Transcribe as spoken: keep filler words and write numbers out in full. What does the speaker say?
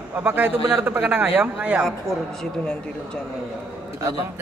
Apakah itu benar tempat kandang ayam? Ayam. Dapur di situ nanti rencananya. Abang.